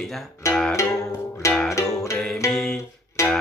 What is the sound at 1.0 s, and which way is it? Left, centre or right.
Music, left.